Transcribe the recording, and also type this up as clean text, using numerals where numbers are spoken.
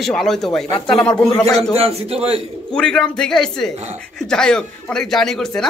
বেশি ভালো হইতো ভাই, বাচ্চারা আমার বন্ধুরা পাইতো। কুড়িগ্রাম থেকে আইছে, যাই হোক অনেক জার্নি করছে না।